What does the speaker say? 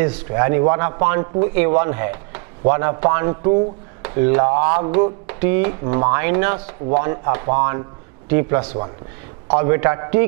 Square, यानी 1/2 a1 है, 1/2 log t minus 1 upon t plus 1। और बेटा t।